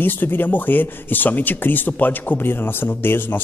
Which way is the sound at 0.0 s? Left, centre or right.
Left.